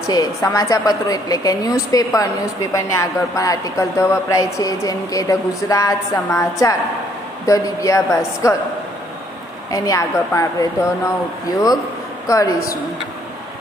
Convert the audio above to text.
છે. સમાચાર પત્રો એટલે કે ન્યૂઝપેપર. ન્યૂઝપેપરની આગળ પણ આર્ટિકલ the વપરાય છે, જેમ કે the Gujarat Samachar, the Divya Bhaskar. એની આગળ પણ આપણે ધનો ઉપયોગ કરીશું.